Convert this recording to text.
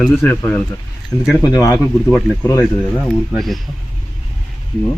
చూసి చెప్పగలుగుతా, ఎందుకంటే కొంచెం ఆకులు గుర్తుపట్టలేదు, ఎక్కువ రోజులు అవుతుంది కదా ఊరికి నాకు ఎక్కువ. ఇగో.